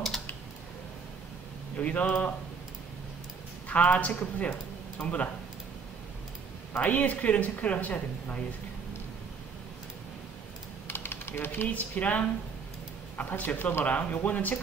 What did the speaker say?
여기서 다 체크 푸세요. 전부 다. MySQL은 체크를 하셔야 됩니다. MySQL. 얘가 PHP랑 아파치 웹서버랑 요거는 체크.